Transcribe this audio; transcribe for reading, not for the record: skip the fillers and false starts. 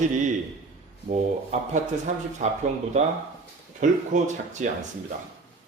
뭐 아파트 34평보다 결코 작지 않습니다.